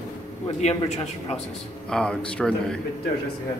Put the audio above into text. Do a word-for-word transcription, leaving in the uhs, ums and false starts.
With the embryo transfer process. Ah, extraordinary.